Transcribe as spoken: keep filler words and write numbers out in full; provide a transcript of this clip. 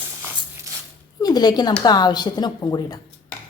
ഇനി ഇതിലേക്ക് നമുക്ക് ആവശ്യത്തിന് ഉപ്പും കൂടി ഇടാം.